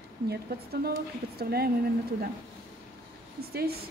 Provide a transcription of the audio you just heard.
Нет подстановок, и подставляем именно туда. Здесь.